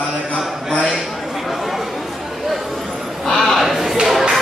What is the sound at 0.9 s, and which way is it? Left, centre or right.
Chatter, centre.